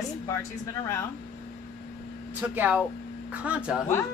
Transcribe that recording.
Barty's been around. Took out Konta,